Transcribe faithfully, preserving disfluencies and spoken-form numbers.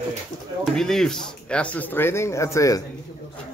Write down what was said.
Wie lief's? Erstes Training? Erzähl.